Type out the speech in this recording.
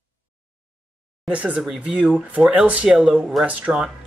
This is a review for El Cielo Restaurant.